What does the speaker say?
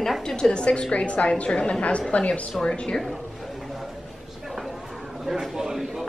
Connected to the sixth grade science room and has plenty of storage here.